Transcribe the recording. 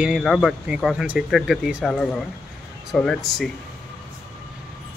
ఇలా బట్ మీకోసం సీక్రెట్గా తీసి అలాగా. So let's see.